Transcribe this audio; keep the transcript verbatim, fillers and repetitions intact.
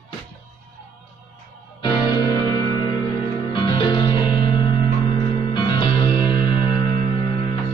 (no speech)